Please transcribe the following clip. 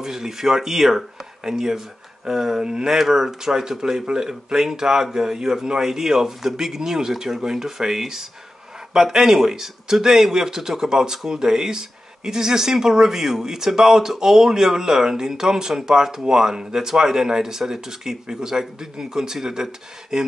Obviously, if you are here and you have never tried to play playing tag, you have no idea of the big news that you're going to face. But anyways, today we have to talk about Skool Daze. It is a simple review. It's about all you have learned in Thompson Part 1. That's why then I decided to skip, because I didn't consider that in